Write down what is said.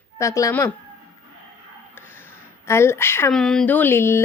பார்க்கலாமா? அல்ஹம்துலில்லாஹ்.